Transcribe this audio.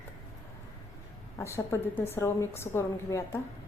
अशा पद्धतीने सर्व मिक्स करून घेऊया आता.